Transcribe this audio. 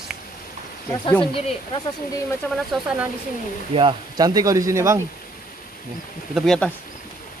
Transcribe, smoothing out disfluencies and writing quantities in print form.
Okey, jom. Rasa sendiri, rasa sendiri macam mana suasana di sini. Ya, cantik kau di sini, bang. Cantik. Ya, kita pergi atas.